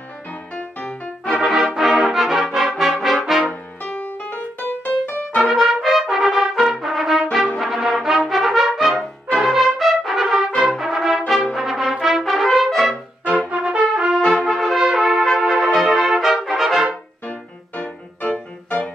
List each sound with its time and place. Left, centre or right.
0.3 s music: left
1.4 s brass instrument: centre
3.8 s music: left
5.4 s brass instrument: centre
10.9 s brass instrument: centre
13.2 s brass instrument: left
13.5 s brass instrument: right
14.2 s brass instrument: centre
18.2 s music: left